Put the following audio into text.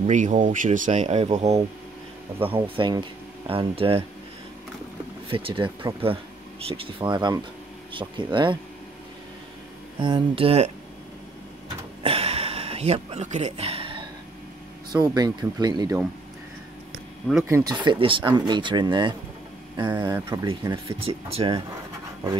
Rehaul, should I say, overhaul of the whole thing, and fitted a proper 65 amp socket there. And yep, look at it. It's all been completely done. I'm looking to fit this amp meter in there. Probably going to fit it probably.